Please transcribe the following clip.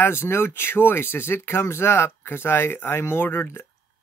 Has no choice as it comes up, because I mortared.